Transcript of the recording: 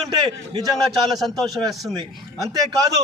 ఉంటే నిజంగా చాలా సంతోషం వేస్తుంది. అంతేకాదు.